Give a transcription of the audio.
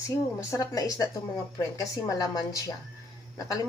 Siw, masarap na isda to mga friend kasi malaman siya. Nakalimutan.